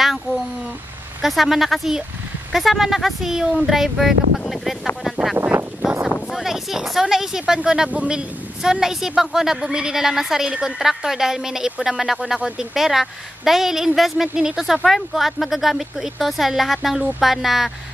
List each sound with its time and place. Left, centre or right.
1.2 s a woman's voice: centre
5.4 s a sound: right
6.3 s a woman's voice: centre